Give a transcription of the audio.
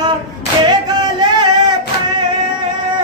के गले पर।